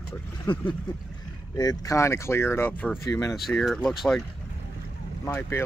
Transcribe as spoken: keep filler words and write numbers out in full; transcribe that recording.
But it kind of cleared up for a few minutes here. It looks like it might be a